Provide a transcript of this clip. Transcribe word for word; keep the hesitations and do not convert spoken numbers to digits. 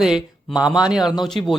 मामा आणि अर्णवची बोल.